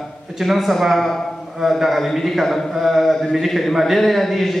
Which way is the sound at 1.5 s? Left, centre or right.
Centre.